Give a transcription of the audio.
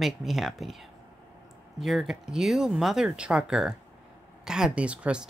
Make me happy. You mother trucker. God, these crystals.